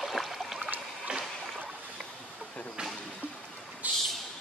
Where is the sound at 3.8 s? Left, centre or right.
Right.